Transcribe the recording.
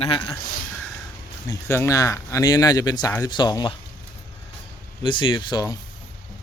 นะฮะ นี่เครื่องหน้า อันนี้น่าจะเป็น32ว่ะ หรือ42